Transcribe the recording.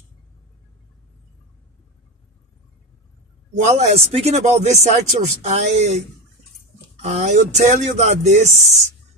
Well, speaking about these actors, I will tell you that this